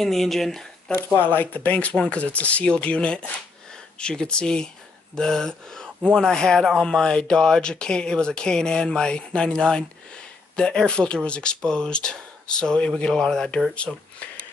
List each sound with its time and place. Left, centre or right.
0.0 s speech: centre
1.3 s speech: left; by 14.0 s centre